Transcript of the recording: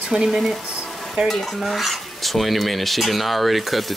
20 minutes, 30 at the most. 20 minutes. She done already cut the